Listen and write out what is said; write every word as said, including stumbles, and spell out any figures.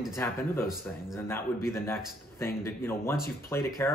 To tap into those things, and that would be the next thing to, you know, once you've played a character.